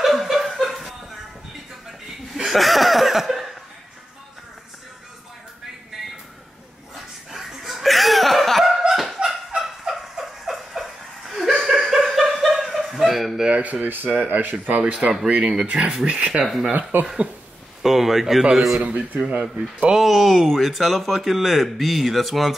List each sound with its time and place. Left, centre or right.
0.0 s chuckle: centre
7.2 s a sound: centre
8.9 s fowl: centre
9.6 s turkey: centre
11.9 s chuckle: centre
13.5 s a sound: right
14.1 s a man's voice: right
14.4 s speech: right
15.0 s speech: centre
16.9 s speech: right
17.8 s speech: centre
18.8 s a man's voice: right
19.9 s speech: centre